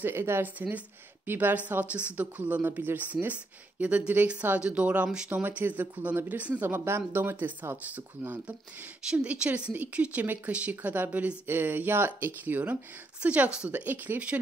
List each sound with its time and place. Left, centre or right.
0.0 s a woman's voice: right